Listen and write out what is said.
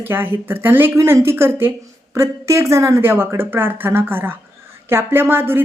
आहेत, तर त्यांना एक विनंती करते, प्रत्येक जणांना देवाकडं प्रार्थना करा की आपल्या माधुरी.